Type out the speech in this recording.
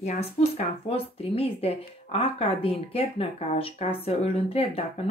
I-am spus că am fost trimis de Aca din Kebnekaise ca să îl întreb dacă